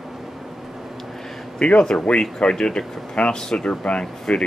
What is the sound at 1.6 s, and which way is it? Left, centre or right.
Speech, left.